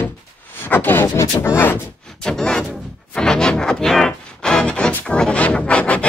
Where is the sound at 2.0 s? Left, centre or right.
Centre.